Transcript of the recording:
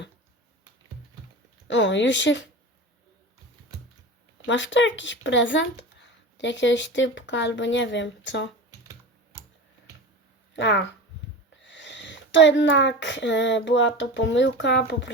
O, już się. Masz tu jakiś prezent? Jakiegoś typka albo nie wiem co. A. To jednak była to pomyłka, po prostu.